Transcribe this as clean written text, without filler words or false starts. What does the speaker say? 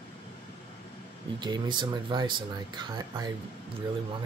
You gave me some advice, and I really want